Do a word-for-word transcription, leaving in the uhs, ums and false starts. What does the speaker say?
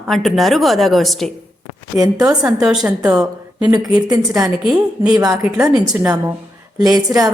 అంటున్నారు గోదాగోష్ఠి. ఎంతో సంతోషంతో నిన్ను కీర్తించడానికి నీ వాకిట్లో నించున్నాము, లేచిరా.